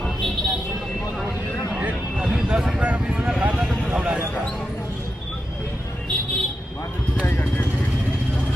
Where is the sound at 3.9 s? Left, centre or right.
Centre.